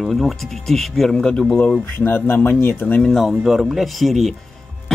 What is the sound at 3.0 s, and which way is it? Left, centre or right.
Speech, centre.